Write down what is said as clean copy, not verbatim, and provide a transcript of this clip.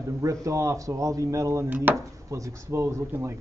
Been ripped off, so all the metal underneath was exposed, looking like.